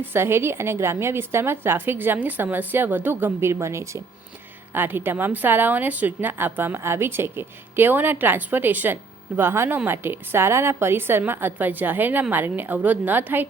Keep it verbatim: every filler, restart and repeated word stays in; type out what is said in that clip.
શહેરી અને ગ્રામ્ય વિસ્તારમાં ટ્રાફિક જામની સમસ્યા વધુ ગંભીર બને છે. આથી તમામ શાળાઓને સૂચના આપવામાં આવી છે કે તેઓના ટ્રાન્સપોર્ટેશન વાહનો માટે શાળાના પરિસરમાં અથવા જાહેરના માર્ગને અવરોધ ન થાય.